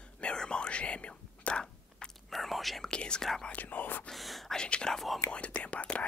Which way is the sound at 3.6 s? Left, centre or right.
Left.